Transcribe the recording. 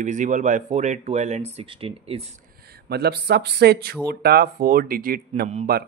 Divisible by 4, 8, 12 and 16 is, मतलब सबसे छोटा 4 डिजिट नंबर।